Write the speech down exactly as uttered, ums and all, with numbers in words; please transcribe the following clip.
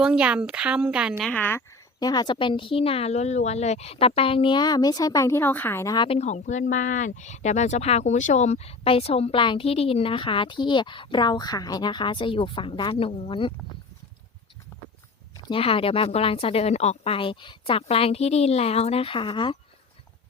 ช่วงยามค่ำกันนะคะเนี่ยค่ะจะเป็นที่นาล้วนๆเลย แต่แปลงเนี้ยไม่ใช่แปลงที่เราขายนะคะ เป็นของเพื่อนบ้าน เดี๋ยวแบมจะพาคุณผู้ชมไปชมแปลงที่ดินนะคะ ที่เราขายนะคะจะอยู่ฝั่งด้านโน้น เนี่ยค่ะเดี๋ยวแบมกำลังจะเดินออกไปจากแปลงที่ดินแล้วนะคะ